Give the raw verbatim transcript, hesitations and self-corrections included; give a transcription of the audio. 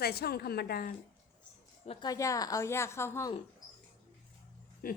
ส่ช่องธรรมดา แล้วก็ย่าเอาย่าเข้าห้อง